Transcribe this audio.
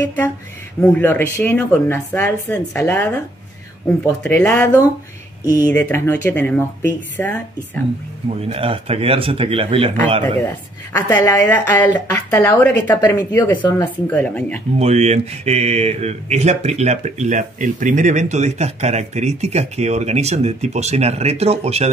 Muslo relleno con una salsa, ensalada, un postre helado y de trasnoche tenemos pizza y sándwich. Muy bien, hasta quedarse, hasta que las velas no ardan. Hasta quedarse. Hasta la hora que está permitido, que son las 5 de la mañana. Muy bien. ¿Es el primer evento de estas características que organizan de tipo cena retro o ya